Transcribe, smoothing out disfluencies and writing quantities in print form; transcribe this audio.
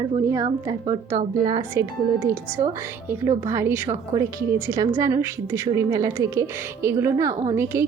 Harmonium, তারপর তবলা সেটগুলো দেখছো, এগুলো ভারী শখ করে কিনেছিলাম জানো সিদ্ধেশ্বরী মেলা থেকে। এগুলো না অনেকেই